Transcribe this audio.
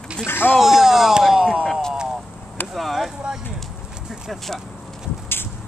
Oh, yeah, it's all right. That's what I get.